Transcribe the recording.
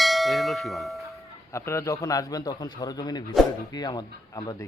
এই হলো সীমানা। আপনারা যখন আসবেন তখন সরজমিনের ভিতরে ঢুকেই আমরা।